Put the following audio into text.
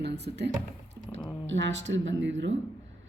ಅನಿಸುತ್ತೆ, ಲಾಸ್ಟಲ್ಲಿ ಬಂದಿದ್ದರು.